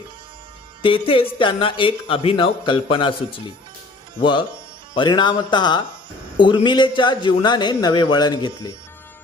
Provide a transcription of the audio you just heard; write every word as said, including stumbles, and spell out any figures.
तेथेच त्यांना एक अभिनव कल्पना सुचली व परिणामतः उर्मिलेच्या जीवनाने नवे वळण घेतले.